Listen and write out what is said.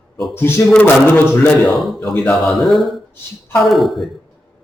그럼 90으로 만들어 주려면 여기다가는 18을 곱해요.